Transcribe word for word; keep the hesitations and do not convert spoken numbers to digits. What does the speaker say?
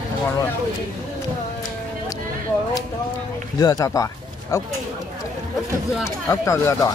Ngon luôn. Dừa xào tỏi, ốc. Ốc xào dừa. Ốc xào dừa tỏi.